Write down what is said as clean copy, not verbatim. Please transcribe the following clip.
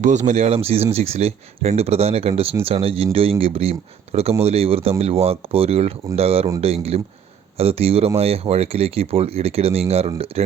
Boss Malayalam season 6-ലെ രണ്ട് പ്രധാന കണ്ടസ്റ്റൻസാണ് ജിന്റോയും ഗബ്രിയും. തുടക്കം മുതലേ ഇവർ തമ്മിൽ വാക്പോരുകൾ ഉണ്ടാകാറുണ്ട് എങ്കിലും അത് തീവ്രമായ വഴക്കിലേക്ക് ഇപ്പോൾ ഇടയ്ക്കിടെ നീങ്ങാറുണ്ട്.